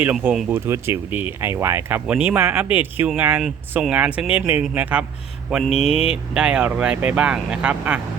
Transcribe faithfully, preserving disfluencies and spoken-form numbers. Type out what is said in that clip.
ลำโพงบลูทูธจิ๋ว DIY ครับ วันนี้มาอัปเดตคิวงานส่งงานสักนิดนึงนะครับ วันนี้ได้อะไรไปบ้างนะครับอ่ะ